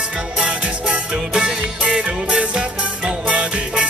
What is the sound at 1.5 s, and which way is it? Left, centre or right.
Music, right.